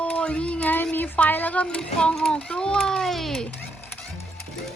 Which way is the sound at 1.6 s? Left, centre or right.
Left.